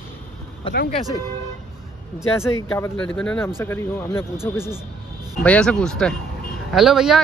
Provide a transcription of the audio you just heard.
बताऊँ कैसे, जैसे ही क्या पता लड़कों ने हमसे करी हो, हमने पूछो किसी से, भैया से पूछते हैं। हेलो भैया।